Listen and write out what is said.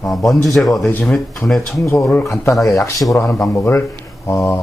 먼지 제거 내지 및 분해 청소를 간단하게 약식으로 하는 방법을